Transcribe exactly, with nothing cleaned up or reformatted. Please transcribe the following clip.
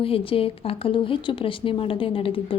ಹೆಜ್ಜೆ ಹಾಕಲು ಹೆಚ್ಚು ಪ್ರಶ್ನೆ ಮಾಡದೆ ನಡೆದಿದ್ದಳು.